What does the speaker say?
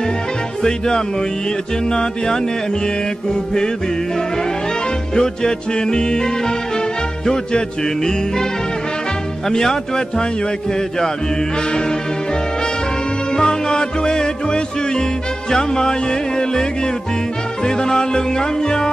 စိတ်ဓာတ်မွန်ဤအကျဉ်းနာတရားနဲ့အမြဲကူဖေးသည်တို့ကြက်ချင်နီတို့ကြက်ချင်နီအများအတွက်ထမ်းရွက်ခဲ့ကြပြီမငါတွေးတွေးရှုဤကျမ်းမာရေးလေးကျူတီစေတနာလုပ်ငန်းများ။